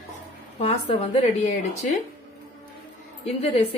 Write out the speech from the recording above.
Pasta வந்து ready ஆயிடுச்சு. இந்த ரெசிபி.